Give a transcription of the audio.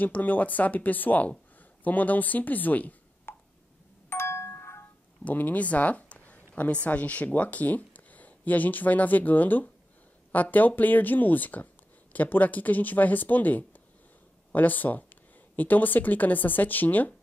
Para o meu WhatsApp pessoal. Vou mandar um simples oi. Vou minimizar. A mensagem chegou aqui. E a gente vai navegando até o player de música, que é por aqui que a gente vai responder. Olha só. Então você clica nessa setinha.